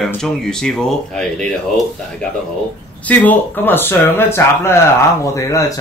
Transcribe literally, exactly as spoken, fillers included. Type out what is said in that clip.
楊宗儒師傅。係，你哋好，大家都好。師傅，咁啊上一集咧嚇，我哋咧就。